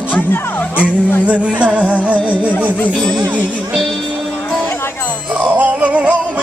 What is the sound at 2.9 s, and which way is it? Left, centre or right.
Speech, centre.